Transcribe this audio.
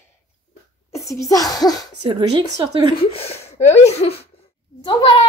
C'est bizarre. C'est logique surtout. Bah oui. Donc voilà.